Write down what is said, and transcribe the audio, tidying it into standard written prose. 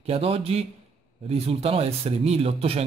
che ad oggi risultano essere 1800.